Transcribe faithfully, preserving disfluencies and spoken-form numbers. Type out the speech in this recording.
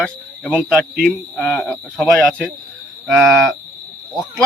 এবং তার টিম সবাই আছে। আহ, অক্লান্ত।